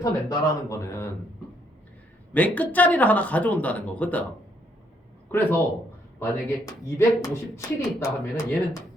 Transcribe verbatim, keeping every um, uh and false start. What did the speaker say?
낸다라는 거는 맨 끝자리를 하나 가져온다는 거거든. 그래서 만약에 이백오십칠이 있다 하면은 얘는